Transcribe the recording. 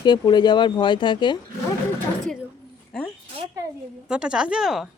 পড়ে যাওয়ার ভয় থাকে। হ্যাঁ, তোরটা চার্জ দিয়ে দেবো।